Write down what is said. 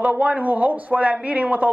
The one who hopes for that meeting with